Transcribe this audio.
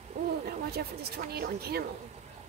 Ooh, gotta watch out for this tornado and camel.